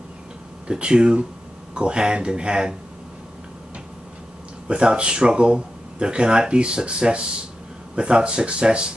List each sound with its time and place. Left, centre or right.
0.7 s speech: centre
4.6 s speech: right